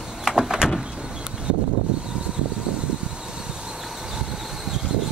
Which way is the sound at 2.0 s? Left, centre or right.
Right.